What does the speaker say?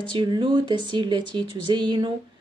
اللوتس التي تزين.